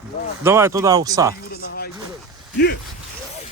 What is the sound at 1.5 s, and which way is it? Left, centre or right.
Speech, left.